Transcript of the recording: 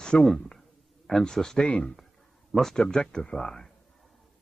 Assumed and sustained must objectify.